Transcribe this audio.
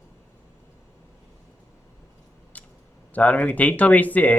자, 그럼 여기 데이터베이스에